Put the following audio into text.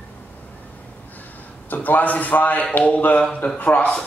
To classify all the cross